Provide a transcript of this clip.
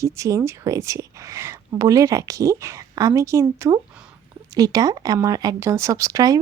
Change হয়েছে। বলে রাখি, আমি কিন্তু এটা আমার একজন সাবস্ক্রাইবার।